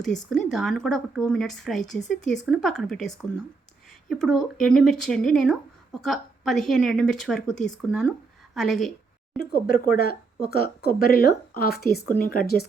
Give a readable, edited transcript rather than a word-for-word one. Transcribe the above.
తీసుకుని దాన్ని కూడా ఒక 2 మినిట్స్ ఫ్రై చేసి తీసుకుని పక్కన పెట్టేసుకుందాం. ఇప్పుడు ఎండుమిర్చి అండి, నేను ఒక 15 ఎండుమిర్చి వరకు తీసుకున్నాను. అలాగే కొబ్బరి కూడా ఒక కొబ్బరిలో హాఫ్ తీసుకుని నేను కట్ చేసుకున్నాను.